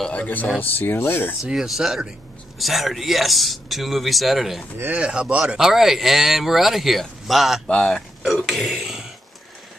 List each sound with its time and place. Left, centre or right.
0.1 s speech: centre
1.4 s speech: centre
4.7 s speech: right
5.0 s speech: centre
7.6 s speech: centre
8.5 s speech: centre